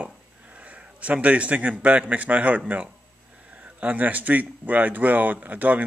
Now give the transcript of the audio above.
Some days thinking back makes my heart melt. On that street where I dwelled, a dog.